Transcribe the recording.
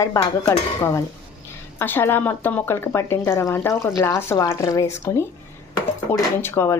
బాగా కలుపుకోవాలి. మసాలా మొత్తం ముక్కలకి పట్టిన తర్వాత ఒక గ్లాస్ వాటర్ వేసుకుని ఉడికించుకోవాలి.